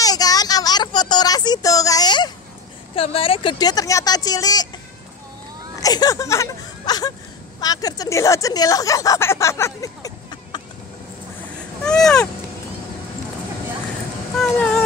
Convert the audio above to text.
Kan arep foto rasido kae. Gambare gede ternyata cilik. Ayo kan pager cendela-cendela kan sampe marani. Aduh.